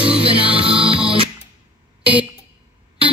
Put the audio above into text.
Moving on.